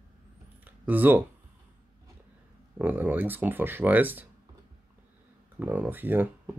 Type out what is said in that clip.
So. Und das einmal ringsrum verschweißt. Kann man auch noch hier.